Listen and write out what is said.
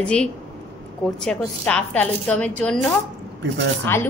জি করছে এখন স্টাফড আলুর দমের জন্য আলু।